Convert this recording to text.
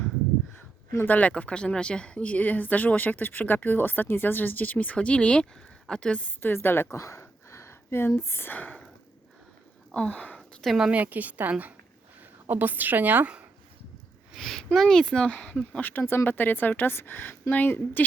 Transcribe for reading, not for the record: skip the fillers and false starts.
No daleko w każdym razie. Zdarzyło się, jak ktoś przegapił ostatni zjazd, że z dziećmi schodzili, a tu jest daleko. Więc o, tutaj mamy jakieś ten obostrzenia. No nic, no, oszczędzam baterię cały czas. No i gdzieś